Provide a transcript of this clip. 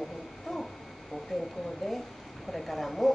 本当ご健康でこれからも。